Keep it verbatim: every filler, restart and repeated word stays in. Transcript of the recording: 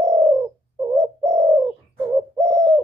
(no speech)